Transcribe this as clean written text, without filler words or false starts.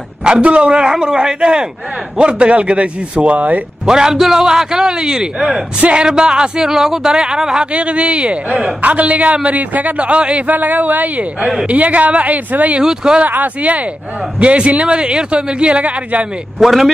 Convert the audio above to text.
Cabdullow, reer Xamar waxay dhaheen war dagaal gadaashiisa waaye. War Cabdullah, waxaa kaloo la yidhi sixir baa casiir loogu daray carab xaqiiqdiiye, caqligaa mariid kaga dhacoo ciife laga waaye, iyagaaba ciirsada yahuudkooda caasiye e, geesinimadii ciirtoo milgihii laga carjaame.